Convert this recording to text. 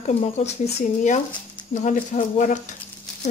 كما قلت في صينية، نغلفها بورق.